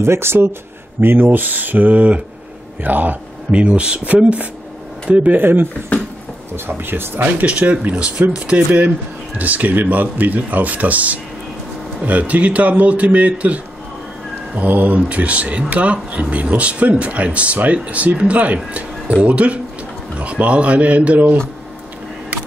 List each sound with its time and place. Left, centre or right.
0.0 s speech: right
5.4 s speech: right
5.9 s a sound: left
6.5 s speech: right
7.5 s speech: right
18.7 s a sound: right
19.2 s speech: right